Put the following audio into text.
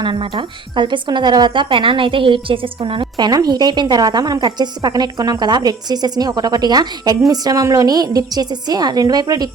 అనమాట. కలిపేసుకున్న తర్వాత పెనాన్ని అయితే హీట్ చేసేసుకున్నాను. పెనం హీట్ అయిపోయిన తర్వాత మనం కట్ చేసి పక్కన పెట్టుకున్నాం కదా బ్రెడ్ పీసెస్ని ఒకటొకటిగా ఎగ్ మిశ్రమంలోని డిప్ చేసేసి రెండు వైపులా డిప్.